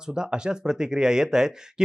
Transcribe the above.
सुद्धा अशाच प्रतिक्रिया येत आहेत की.